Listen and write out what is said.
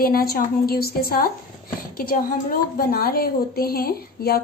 देना चाहूँगी उसके साथ कि जब हम लोग बना रहे होते हैं या।